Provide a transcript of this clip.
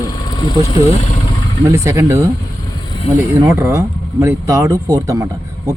ఇది ఫస్ట్, మళ్ళీ సెకండ్, మళ్ళీ ఇది నోటరు, మళ్ళీ థర్డ్, ఫోర్త్ అన్నమాట.